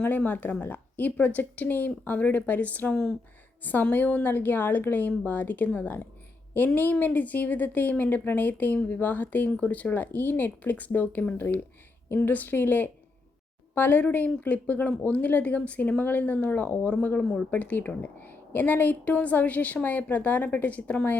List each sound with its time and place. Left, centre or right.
0.0 s a woman's voice: left